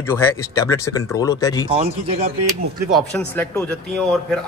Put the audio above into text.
जो है इस टैबलेट से कंट्रोल होता है जी। ऑन की जगह पे मुख्तलिफ ऑप्शन सेलेक्ट हो जाती हैं और फिर।